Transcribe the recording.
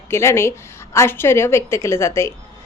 केल्याने आश्चर्य व्यक्त केले जाते.